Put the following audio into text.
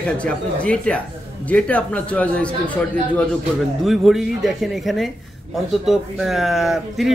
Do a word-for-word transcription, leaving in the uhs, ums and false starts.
দেখাচ্ছি, আপনি যেটা যেটা আপনার চয়েস হয় স্ক্রিনশট দিয়ে যোগাযোগ করবেন। দুই ভরিরই দেখেন এখানে অন্তত তিরিশ।